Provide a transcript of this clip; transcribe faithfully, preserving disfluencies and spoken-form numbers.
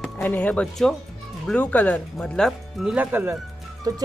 And है बच्चों blue colour मतलब नीला कलर। तो।